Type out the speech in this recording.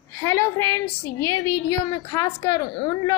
Hello friends, ये video मैं खासकर उन लोगों।